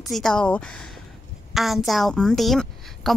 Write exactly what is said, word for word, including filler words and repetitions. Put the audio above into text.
至到晏晝五點。個。